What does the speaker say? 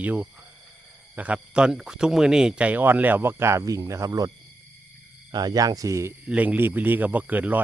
อยู่ นะครับ ตอนทุกมื้อนี้ใจอ่อนแล้วบ่กล้าวิ่งนะครับรถ ย่างสิเร่งรีบอีหลีก็บ่เกิน100